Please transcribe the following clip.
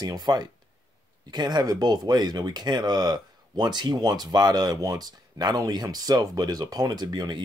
See him fight. You can't have it both ways, man. We can't, once he wants VADA and wants not only himself, but his opponent to be on the